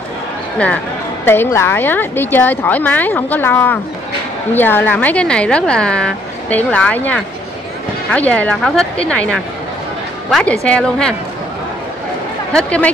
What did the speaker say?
Nè, tiện lợi á, đi chơi thoải mái không có lo. Giờ là mấy cái này rất là tiện lợi nha. Thảo về là Thảo thích cái này nè, quá trời xe luôn ha. Thích cái mấy.